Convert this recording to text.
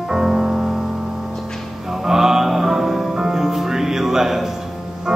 Now I am free at last.